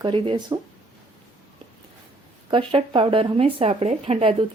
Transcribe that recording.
કરી દઈશું. Custard powder હંમેશા આપણે ઠંડા દૂધ.